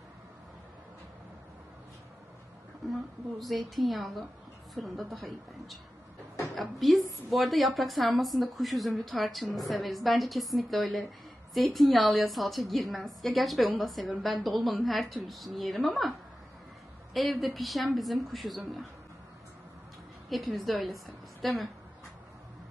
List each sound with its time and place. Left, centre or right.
2.9 s a woman's voice: centre
20.2 s a woman's voice: centre